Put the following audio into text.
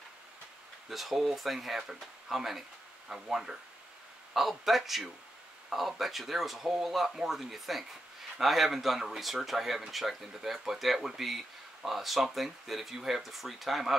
this whole thing happened? How many? I wonder. I'll bet you there was a whole lot more than you think. Now, I haven't done the research. I haven't checked into that, but that would be something that if you have the free time, I